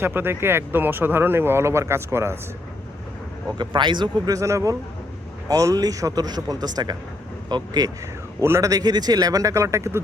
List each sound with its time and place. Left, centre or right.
0.0 s speech: right
3.6 s speech: right
4.3 s speech: right
8.4 s a man's voice: right
8.7 s speech: right